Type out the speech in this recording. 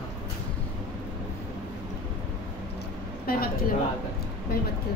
भाई मत खिलाओ, भाई मत खिलाओ।